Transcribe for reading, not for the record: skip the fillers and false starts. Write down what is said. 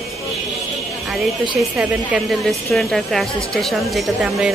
আর এই তো সেই seven candle restaurant আর ক্রাশ স্টেশন, যেটাতে আমরা এর